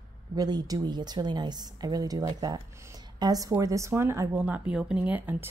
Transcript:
Really dewy. It's really nice. I really do like that. As for this one, I will not be opening it until